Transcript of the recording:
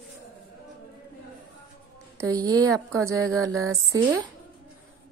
तो ये आपका हो जाएगा ल से।